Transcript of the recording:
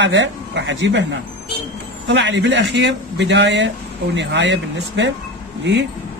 هذا راح أجيبه هنا. طلع لي بالاخير بداية ونهاية بالنسبة.